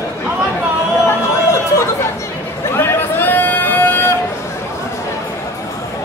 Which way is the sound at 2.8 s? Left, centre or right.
Left.